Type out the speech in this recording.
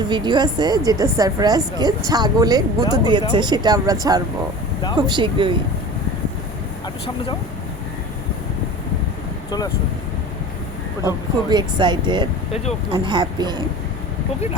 Video আছে যেটা সারফরাজকে ছাগলে গুঁতো দিয়েছে, সেটা আমরা ছাড়বো খুব শীঘ্রই। আর একটু সামনে যাও, চলে আসো। ও খুবই excited and happy. ওকে।